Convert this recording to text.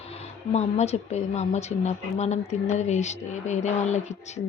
మా అమ్మ చెప్పేది, మా అమ్మ చిన్నప్పుడు మనం తిన్నది వేస్టే, వేరే వాళ్ళకి ఇచ్చింది.